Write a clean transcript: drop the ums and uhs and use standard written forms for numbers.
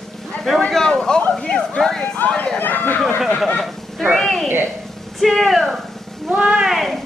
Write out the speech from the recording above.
Here we go. Oh, he's very excited. 3, 2, 1.